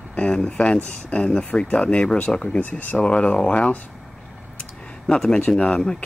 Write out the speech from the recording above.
and the fence and the freaked out neighbors. Look, we can see a silhouette of the whole house. Not to mention my